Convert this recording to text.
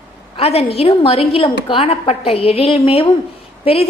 அதன் இரு மருங்கிலும் காணப்பட்ட எழில்மேவும்.